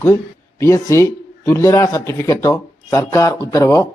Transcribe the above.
PSC തുല്യതാ സർട്ടിഫിക്കറ്റോ സർക്കാർ ഉത്തരവോ.